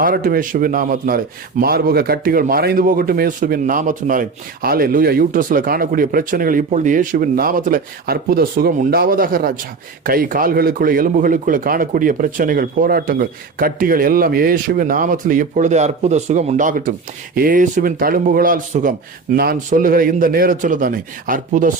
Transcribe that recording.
மாறட்டும் இயேசுவின் நாமத்தினாலே. மார்பக கட்டிகள் மறைந்து போகட்டும் இயேசுவின் நாமத்தினாலே. ஹல்லேலூயா. யூட்ரஸ்ல காணக்கூடிய பிரச்சனைகள் இப்பொழுது இயேசுவின் நாமத்தில் அற்புத சுகம் உண்டாவதாக ராஜா. கை கால்களுக்குள்ள எலும்புகளுக்குள்ள காணக்கூடிய பிரச்சனைகள், போராட்டங்கள், கட்டிகள் எல்லாம் இயேசுவின் நாமத்தில் இப்பொழுது அற்புத சுகம் உண்டாகட்டும். இயேசுவின் தழும்புகளால் சுகம். நான் சொல்லுகிற இந்த நேரத்தில் தானே அற்புத.